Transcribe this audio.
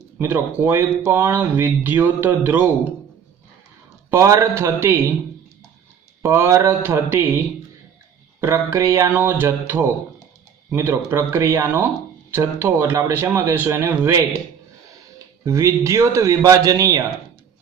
મિત્રો, કોઈ પણ વિદ્યુત ધ્રુવ પર થતી પ્રક્રિયાનો જથ્થો, મિત્રો, પ્રક્રિયાનો જથ્થો એટલે આપણે શેમાં કહીશું એને? વેટ. વિદ્યુત વિભાજનીય.